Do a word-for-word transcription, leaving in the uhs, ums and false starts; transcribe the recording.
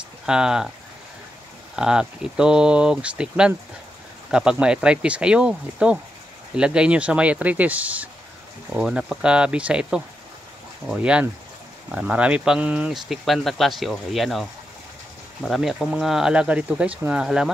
Ah, ah, itong stick plant. Kapag may arthritis kayo, ito, ilagay nyo sa may arthritis. O, napakabisa ito. O, yan. Marami pang stick plant na klase. O, yan o. Marami akong mga alaga dito guys, mga halaman.